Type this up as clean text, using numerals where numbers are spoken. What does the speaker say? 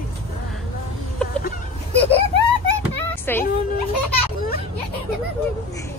Say.